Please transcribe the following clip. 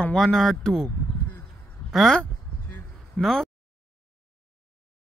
One or two? Huh? No?